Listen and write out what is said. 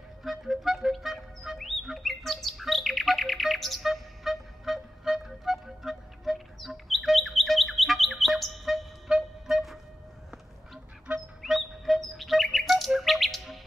(no speech)